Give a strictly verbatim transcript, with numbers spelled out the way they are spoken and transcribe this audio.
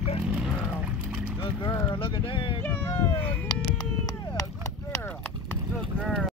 Girl. Good girl. Look at that. Good girl. Yeah. Good girl. Good girl.